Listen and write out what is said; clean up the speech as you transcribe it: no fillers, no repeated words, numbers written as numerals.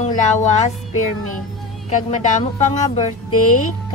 Lawas, pirmi. Kag madamo pa nga birthday.